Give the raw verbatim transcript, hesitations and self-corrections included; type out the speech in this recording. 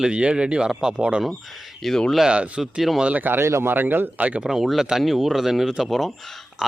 அல்லது ஏழு அடி வரப்பாக போடணும். இது உள்ள சுற்றிலும் முதல்ல கரையில் மரங்கள், அதுக்கப்புறம் உள்ள தண்ணி ஊறுறதை நிறுத்த போகிறோம்.